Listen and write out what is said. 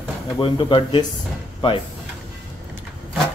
We are going to cut this pipe.